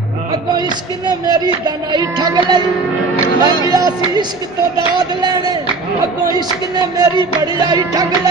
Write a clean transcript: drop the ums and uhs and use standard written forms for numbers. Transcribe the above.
अगों इश्क ने मेरी दनाई ठग लई। मैं गया सी इश्क तो दाद लेने, अगों इश्क ने मेरी बड़ियाई ठग।